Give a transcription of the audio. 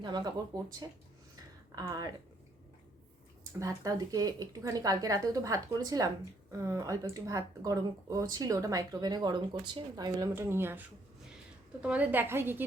জামা কাপড় পরছে। আর ভাতটা ওদিকে একটুখানি, কালকে রাতেও তো ভাত করেছিলাম, অল্প একটু ভাত গরম ছিল, ওটা মাইক্রোওভেনে গরম করছে, তাই বললাম ওটা নিয়ে আসো। তো তোমাদের দেখাই কী কী।